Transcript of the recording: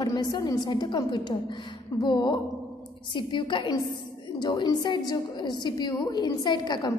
Information inside the computer. वो CPU का जो इनसाइड, जो CPU inside का।